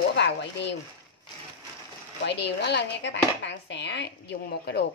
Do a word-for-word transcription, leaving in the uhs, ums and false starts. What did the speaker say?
Vào quậy đều, quậy đều nó lên nha các bạn. Các bạn sẽ dùng một cái đồ.